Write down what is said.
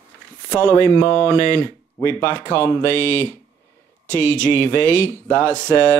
Following morning, we're back on the TGV. That's